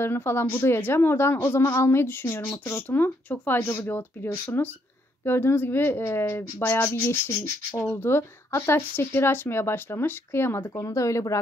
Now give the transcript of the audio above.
Falan budayacağım. Oradan o zaman almayı düşünüyorum ıtır otumu. Çok faydalı bir ot biliyorsunuz. Gördüğünüz gibi bayağı bir yeşil oldu. Hatta çiçekleri açmaya başlamış. Kıyamadık, onu da öyle bıraktık.